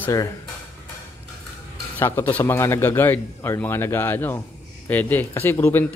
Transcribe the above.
Sir. Sakto to sa mga nag-guard or mga nag-ano. Pwede. Kasi proven.